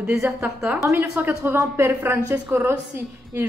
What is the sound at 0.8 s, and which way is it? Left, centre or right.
A woman's voice, right.